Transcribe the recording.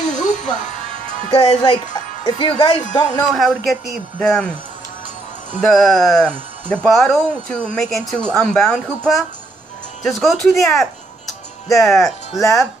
Hoopa. Because, like, if you guys don't know how to get the bottle to make into Unbound Hoopa, just go to the lab.